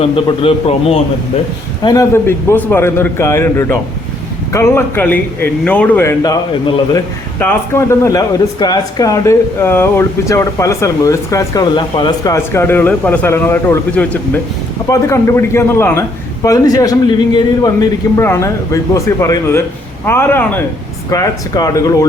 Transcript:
ബന്ധപ്പെട്ടൊരു promo വന്നിട്ടുണ്ട്. അതിനകത്ത് big boss പറയുന്ന ഒരു കാര്യമുണ്ട് കേട്ടോ, കള്ളക്കളി എന്നോട് വേണ്ട എന്നുള്ളത്. ടാസ്ക് മറ്റൊന്നുമല്ല, ഒരു സ്ക്രാച്ച് കാർഡ് ഒളിപ്പിച്ച് അവിടെ പല സ്ഥലങ്ങളും, ഒരു സ്ക്രാച്ച് കാർഡല്ല, പല സ്ക്രാച്ച് കാർഡുകൾ പല സ്ഥലങ്ങളായിട്ട് ഒളിപ്പിച്ച് വെച്ചിട്ടുണ്ട്. അപ്പോൾ അത് കണ്ടുപിടിക്കുക എന്നുള്ളതാണ്. അപ്പോൾ അതിനുശേഷം ലിവിങ് ഏരിയയിൽ വന്നിരിക്കുമ്പോഴാണ് ബിഗ് ബോസ് പറയുന്നത്, ആരാണ് സ്ക്രാച്ച് കാർഡുകൾ